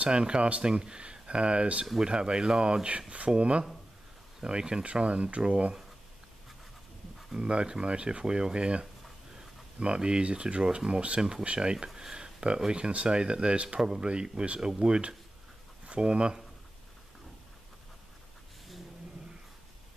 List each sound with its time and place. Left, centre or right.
0.0 s speech: right
2.0 s speech: right
4.9 s speech: right
7.3 s speech: right
11.9 s a sound: right
12.9 s speech: right
13.7 s speech: right
15.9 s speech: right